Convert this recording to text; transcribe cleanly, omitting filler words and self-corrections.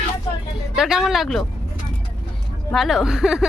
তোর কেমন লাগলো? ভালো।